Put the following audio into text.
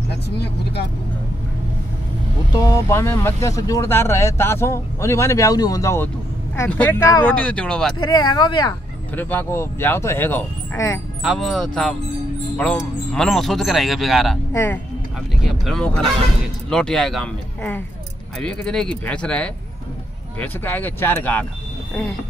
लक्ष्मी है खुद का तू। वो तो बामे मध्य से जोरदार रहे तासो उन्हीं माने ब्याह नहीं होता हो तू। फिर का रोटी तो छोड़ो बात। फिर हैगो ब्याह। फिर बाको ब्याह तो हैगो। अब साहब बड़ो मन में सोच कर रहेगा बेगारा। अब देखिए फिर मौका लगा लौट आए गांव में। अब एक जने की भैंस रहे, भैंस का आएगा चार गाहक।